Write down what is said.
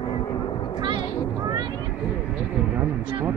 Lernen Sport.